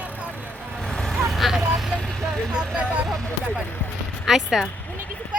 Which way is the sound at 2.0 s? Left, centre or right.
Centre.